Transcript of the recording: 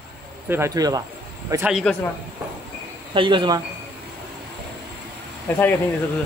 这一排退了吧？还差一个是吗？差一个是吗？还差一个瓶子是不是？